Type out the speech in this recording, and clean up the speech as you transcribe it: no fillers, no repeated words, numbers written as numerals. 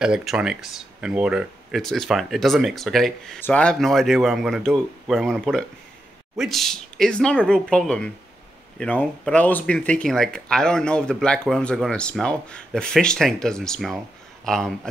Electronics and water. It's fine. It doesn't mix, okay? So I have no idea where I'm gonna put it, which is not a real problem, you know? But I've also been thinking, like, I don't know if the blackworms are gonna smell. The fish tank doesn't smell.